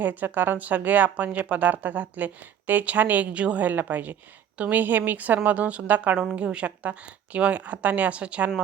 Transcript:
घ्यायचं, कारण सगळे आपण जे पदार्थ घातले ते छान एकजीव व्हायला पाहिजे. तुम्ही हे मिक्सरमधूनसुद्धा काढून घेऊ शकता किंवा हाताने असं छान.